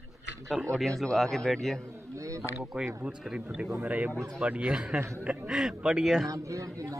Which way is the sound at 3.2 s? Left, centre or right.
Centre.